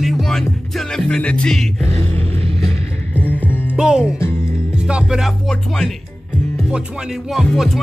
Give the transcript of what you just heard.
Till infinity. Boom. Stop it at 420. 421, 420.